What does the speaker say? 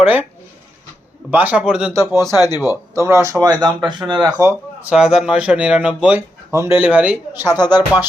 করে বাসা পর্যন্ত পৌঁছায় দিব। তোমরা সবাই দামটা শুনে রাখো, 6999, হোম ডেলিভারি 7500।